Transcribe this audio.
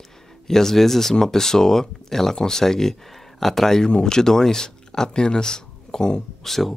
E às vezes uma pessoa, ela consegue atrair multidões apenas com o seu